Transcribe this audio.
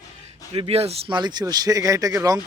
Previous মালিক ছিল সে গাড়িটাকে রং।